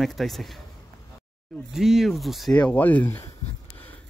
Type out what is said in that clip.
é que tá isso aqui. Meu Deus do céu, olha.